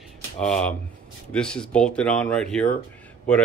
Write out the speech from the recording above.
This is bolted on right here. What